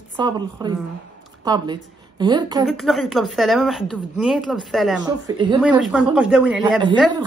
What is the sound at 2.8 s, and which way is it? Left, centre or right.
A woman's voice, centre.